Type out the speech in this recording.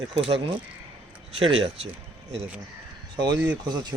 এর খোসাগুলো ছেড়ে যাচ্ছে। এই দেখুন, সহজেই এর খোসা ছেড়ে।